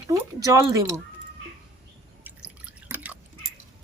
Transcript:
একটু জল দেব।